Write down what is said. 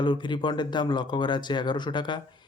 আলুর ফ্রি পয়েন্টের দাম লক্ষ্য করা যাচ্ছে 1100 টাকা।